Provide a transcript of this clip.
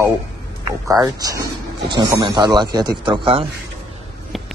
O kart, que eu tinha comentado lá que ia ter que trocar, né?